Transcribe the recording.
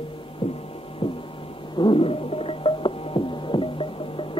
(no speech)